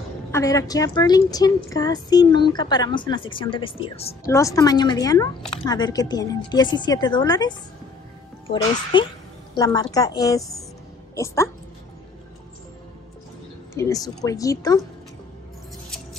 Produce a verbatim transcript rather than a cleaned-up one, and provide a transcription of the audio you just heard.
A ver, aquí a Burlington casi nunca paramos en la sección de vestidos. Los tamaño mediano, a ver qué tienen. diecisiete dólares por este. La marca es esta. Tiene su cuellito.